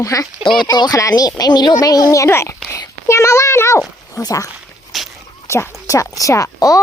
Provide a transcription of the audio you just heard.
ฮะโตโตขนาดนี้ไม่มีลูกไม่มีเมียด้วย อย่ามาว่าเราโอ้จะ จะจะจะโอ้